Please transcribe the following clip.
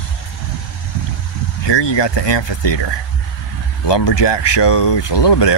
Here you got the amphitheater. Lumberjack shows, a little bit of